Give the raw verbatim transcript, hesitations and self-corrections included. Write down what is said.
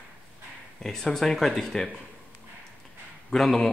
えー、久々に帰ってきて、グラウンドも。